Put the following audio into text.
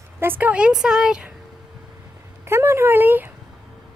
Let's go inside. Come on, Harley.